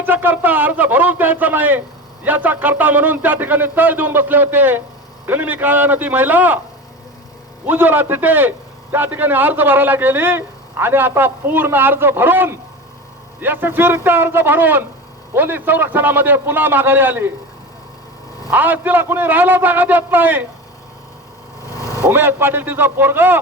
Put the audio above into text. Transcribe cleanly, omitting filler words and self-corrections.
करता अर्ज भरून द्यायचा नाही याच्या करता म्हणून त्या ठिकाणी तळ देऊन बसले होते. गनिमी काव्यानं ती महिला उज्ज्वला थिटे त्या ठिकाणी अर्ज भरायला गेली आणि आता पूर्ण अर्ज भरून, यशस्वीरित्या अर्ज भरून पोलीस संरक्षणामध्ये पुन्हा माघारी आली. आज तिला कुणी राहायला जागा देत नाही. उमेश पाटील तिचं पोरग.